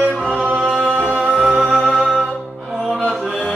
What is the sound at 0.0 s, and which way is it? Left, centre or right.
Music, right.